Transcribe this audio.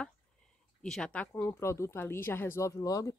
E já tá com o produto ali, já resolve logo.